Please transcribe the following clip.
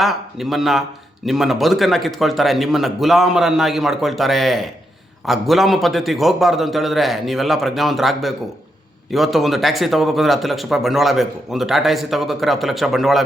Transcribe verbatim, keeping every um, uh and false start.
ನಿಮ್ಮನ್ನು ನಿಮ್ಮನ್ನು ಬದುಕನ್ನು ಕಿತ್ಕೊಳ್ತಾರೆ, ನಿಮ್ಮನ್ನು ಗುಲಾಮರನ್ನಾಗಿ ಮಾಡ್ಕೊಳ್ತಾರೆ. ಆ ಗುಲಾಮ ಪದ್ಧತಿಗೆ ಹೋಗಬಾರ್ದು ಅಂತ ಹೇಳಿದ್ರೆ ನೀವೆಲ್ಲ ಪ್ರಜ್ಞಾವಂತರಾಗಬೇಕು. ಇವತ್ತು ಒಂದು ಟ್ಯಾಕ್ಸಿ ತೊಗೋಬೇಕಂದ್ರೆ ಹತ್ತು ಲಕ್ಷ ರೂಪಾಯಿ ಬಂಡವಾಳ ಬೇಕು. ಒಂದು ಟಾಟಾ ಏಸ್ ತೊಗೋಬೇಕಾದ್ರೆ ಹತ್ತು ಲಕ್ಷ ಬಂಡವಾಳ.